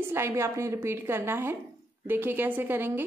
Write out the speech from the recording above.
सिलाई भी आपने रिपीट करना है। देखिए कैसे करेंगे।